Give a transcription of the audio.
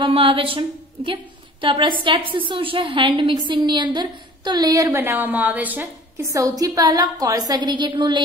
આવે છે. ઓકે, તો આપણા સ્ટેપ્સ શું છે હેન્ડ મિક્સિંગની અંદર? તો લેયર બનાવવામાં આવે છે કે સૌથી પહેલા કોર્સ એગ્રીગેટનું.